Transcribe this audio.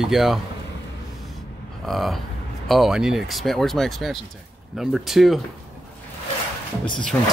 You go. Oh, I need to expand. Where's my expansion tank? Number two. This is from